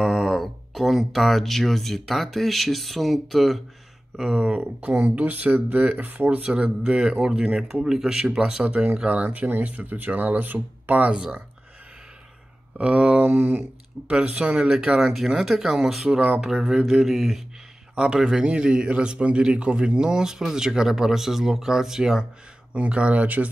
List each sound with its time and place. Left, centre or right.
0.0 s speech: centre
4.6 s speech: right
6.4 s a man's voice: centre
8.6 s speech: right
11.1 s a man's voice: centre
12.7 s a man's voice: centre
13.2 s a sound: right
14.2 s a man's voice: right; by 17.4 s centre
17.9 s a man's voice: centre
22.8 s speech: centre